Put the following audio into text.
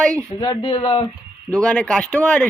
Cigarette দিয়ে দাও। দোকানে কাস্টমার।